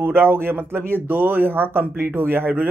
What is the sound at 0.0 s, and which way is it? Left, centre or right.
Speech, right.